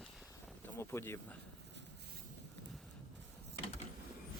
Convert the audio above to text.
Тому подібне.